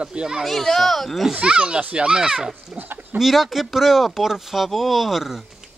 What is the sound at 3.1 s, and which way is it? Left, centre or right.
Speech, centre.